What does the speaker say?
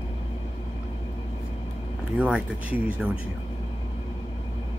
You like the cheese, don't you?